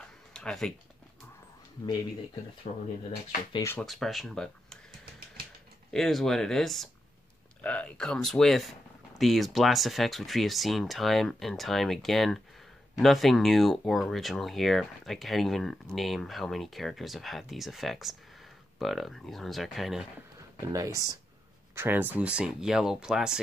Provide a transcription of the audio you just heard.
I think maybe they could have thrown in an extra facial expression, but it is what it is. It comes with these blast effects, which we have seen time and time again. Nothing new or original here. I can't even name how many characters have had these effects. But these ones are kind of a nice translucent yellow plastic.